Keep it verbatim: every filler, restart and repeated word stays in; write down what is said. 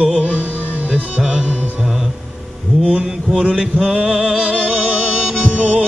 Descansa un coro lejano.